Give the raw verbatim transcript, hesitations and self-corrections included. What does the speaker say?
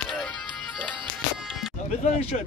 بزنین شد.